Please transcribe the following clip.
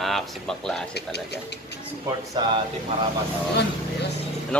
Ibang klase talaga. Support sa Team Harabas. Anong